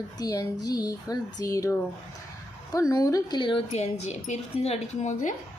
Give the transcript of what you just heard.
25 equal 0. இப்போ 100 கீழே 25. இப்போ 25 அடிக்கும் போது.